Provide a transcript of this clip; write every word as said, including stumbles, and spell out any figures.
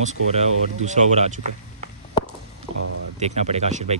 Score है और दूसरा ओवर आ चुका है और देखना पड़ेगा आशिर भाई।